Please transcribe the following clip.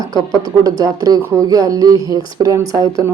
ಕಪ್ಪತ್ತಗುಡ್ಡ ಜಾತ್ರೆಗೆ ಹೋಗಿ ಅಲ್ಲಿ ಎಕ್ಸ್ಪೀರಿಯನ್ಸ್ ಆಯಿತು.